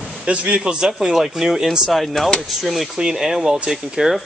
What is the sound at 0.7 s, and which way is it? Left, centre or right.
Speech, centre.